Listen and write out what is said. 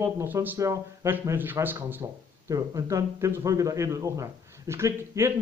Noch sonst wer rechtmäßig Reichskanzler. So, und dann demzufolge der Edel auch nicht. Ich krieg jeden